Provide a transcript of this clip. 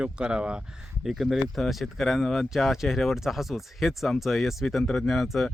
करावा. एकंदरीत शेतकऱ्यांच्या चेहऱ्यावरचा हसूच हेच आमचं SV तंत्रज्ञानाचं.